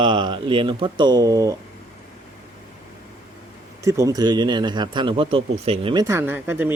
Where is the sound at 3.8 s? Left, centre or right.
Centre.